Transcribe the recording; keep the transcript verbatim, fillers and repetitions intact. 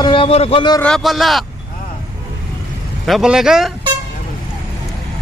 Vemuru, Kolluru, Repalle. రేపల్లెగా.